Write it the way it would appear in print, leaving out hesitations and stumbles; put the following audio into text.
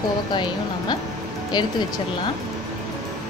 கோவக்காயையும் நம்ம எடுத்து வச்சிடலாம்.